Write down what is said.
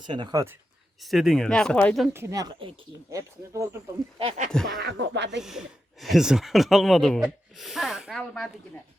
Sen hadi. İstediğin yere. Ne koydun ki ne ekeyim? Hepsini doldurdum. Bana kalmadı yine. Sana kalmadı mı? Ha, kalmadı yine.